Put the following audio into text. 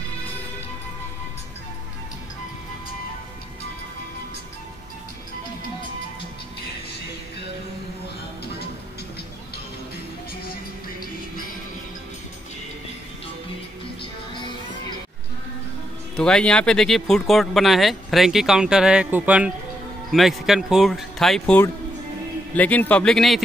तो गाइस यहाँ पे देखिए फूड कोर्ट बना है, फ्रेंकी काउंटर है, coupon, Mexican food, Thai food, लेकिन पब्लिक नहीं।